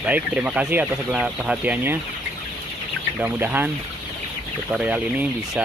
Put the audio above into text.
Baik, terima kasih atas segala perhatiannya. Mudah-mudahan tutorial ini bisa